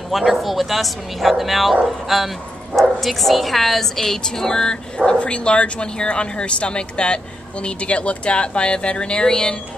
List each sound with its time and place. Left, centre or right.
0.1 s a woman's voice: centre